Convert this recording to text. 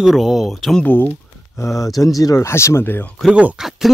으로 전부 전지를 하시면 돼요. 그리고 같은